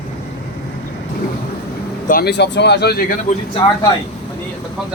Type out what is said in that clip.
তো আমি সবসময় আসলে যেখানে বসি চা খাই, মানে এতক্ষণ।